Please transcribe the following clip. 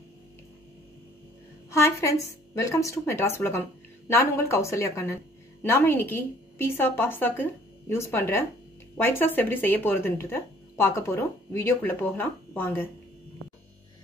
Hi friends, welcomes to Madras உலகம். நான் உங்கள் கௌசல்யா கண்ணன். நாம் இன்னைக்கு பீஸா பாஸ்தாக்கு யூஸ் பண்ணுற ஒயிட் சாஸ் எப்படி செய்ய போகிறதுன்றதை பார்க்க போகிறோம். வீடியோக்குள்ளே போகலாம் வாங்க.